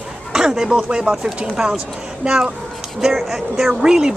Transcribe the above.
They both weigh about 15 pounds. Now, they're really